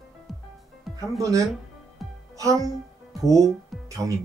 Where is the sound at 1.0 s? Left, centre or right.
Right.